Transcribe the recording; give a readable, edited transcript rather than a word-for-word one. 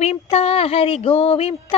Hari Govinda.